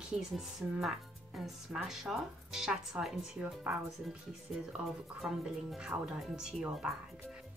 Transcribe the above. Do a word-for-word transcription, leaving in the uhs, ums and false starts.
Keys and smack and smasher shatter into a thousand pieces of crumbling powder into your bag.